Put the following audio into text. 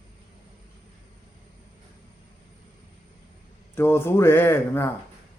တော်သိုးတယ်ခင်ဗျာ။